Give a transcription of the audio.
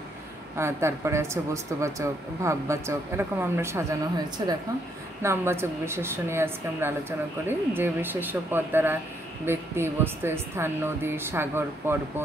তারপরে আছে বস্তুবাচক, ভাববাচক, এরকম আমরা সাজানো হয়েছে। দেখো, নামবাচক বিশেষ্য নিয়ে আজকে আমরা আলোচনা করি। যে বিশেষ্য পদ দ্বারা ব্যক্তি, বস্তু, স্থান, নদী, সাগর, পর্বত,